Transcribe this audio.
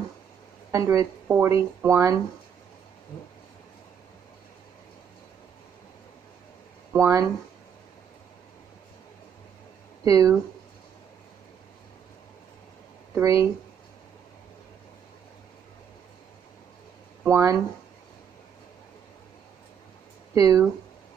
141. 1, 2, 3, 1, 2.